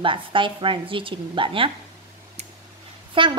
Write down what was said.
Bạn stay friends, duy trì tình bạn nhé. Sang.